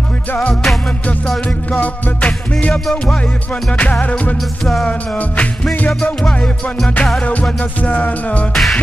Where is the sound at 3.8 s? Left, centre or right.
Left.